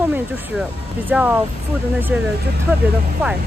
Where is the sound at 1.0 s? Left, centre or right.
Centre.